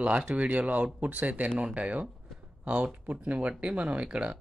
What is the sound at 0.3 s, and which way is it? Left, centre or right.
Speech, right.